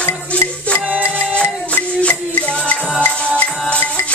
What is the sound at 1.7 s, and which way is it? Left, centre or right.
Music, left.